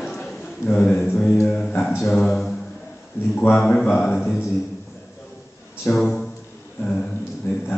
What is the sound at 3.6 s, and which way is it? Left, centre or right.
Speech, centre.